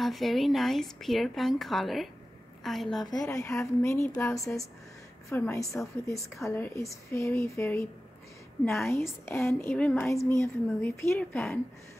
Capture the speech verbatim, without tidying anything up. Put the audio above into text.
A very nice Peter Pan color. I love it. I have many blouses for myself with this color. It's very, very nice, and it reminds me of the movie Peter Pan.